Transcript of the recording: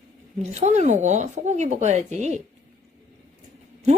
손을 먹어. 소고기 먹어야지.